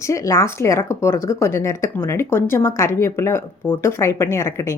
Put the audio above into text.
லாஸ்ட்டில் இறக்க போகிறதுக்கு கொஞ்சம் நேரத்துக்கு முன்னாடி கொஞ்சமாக கறிவேப்பிலை போட்டு ஃப்ரை பண்ணி இறக்கிட்டீங்க.